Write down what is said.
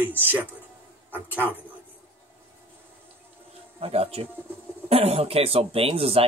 Please, Shepard, I'm counting on you. I got you. Okay, so Baines is